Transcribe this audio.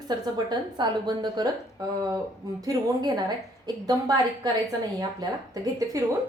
मिक्सरचं button चालू बंद करत फिरवून घेणार आहे. एकदम बारीक करायचं नाही आहे आपल्याला, तर घेते फिरवून.